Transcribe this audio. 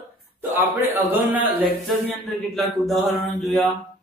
તો આપણે અગાઉના લેક્ચરની અંદર કેટલાક ઉદાહરણો જોયા.